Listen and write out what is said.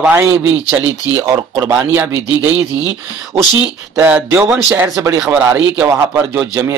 हवाएं भी चली थी और कुर्बानियां भी दी गई थी। उसी देवबंद शहर से बड़ी खबर आ रही है कि वहां पर जो जमीयत।